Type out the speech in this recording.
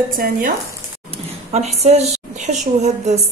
الثانية غنحتاج الحشو هاد.